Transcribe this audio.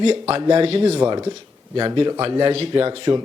Bir alerjiniz vardır. Yani bir alerjik reaksiyon.